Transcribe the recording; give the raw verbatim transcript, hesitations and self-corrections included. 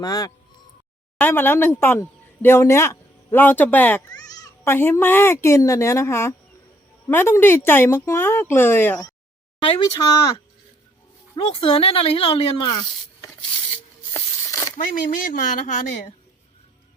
มาก ได้มาแล้วหนึ่งตอน เดี๋ยวเนี้ย เราจะแบก ไปให้แม่กินอันเนี้ยนะคะ แม่ต้องดีใจมากๆเลยอ่ะ ใช้วิชา ลูกเสือแน่นอะไรที่เราเรียนมา ไม่มีมีดมานะคะเนี่ย